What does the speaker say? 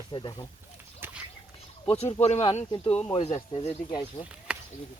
দেখেন প্রচুর পরিমাণ কিন্তু মরিচ আসছে। এদিকে আইসো, এদিকে।